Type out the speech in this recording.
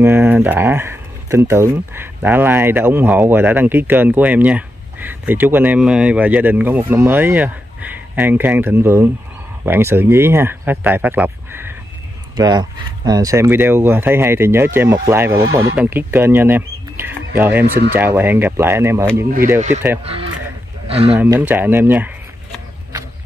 Đã tin tưởng, đã like, đã ủng hộ và đã đăng ký kênh của em nha. Thì chúc anh em và gia đình có một năm mới an khang thịnh vượng, vạn sự nhí ha, phát tài phát lộc. Và xem video thấy hay thì nhớ cho em một like và bấm vào nút đăng ký kênh nha anh em. Rồi em xin chào và hẹn gặp lại anh em ở những video tiếp theo. Em mến chào anh em nha.